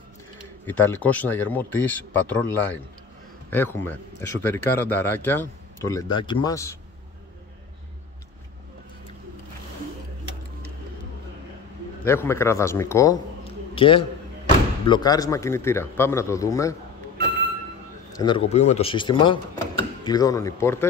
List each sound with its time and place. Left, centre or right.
0.7 s speech: centre
12.0 s a man's voice: centre
18.1 s speech: centre